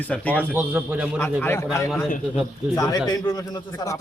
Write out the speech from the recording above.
Sir, ঠিক আছে। বজ্র পড়ে মরে যাবে, পরে আমাদের তো সব আরেকটা ইনফরমেশন হচ্ছে স্যার।